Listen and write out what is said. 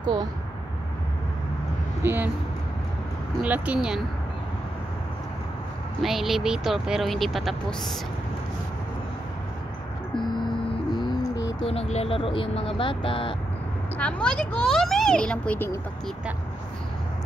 Ko. Ayan. Ang laki niyan. May elevator pero hindi pa tapos. Dito naglalaro yung mga bata. Hindi lang pwedeng ipakita.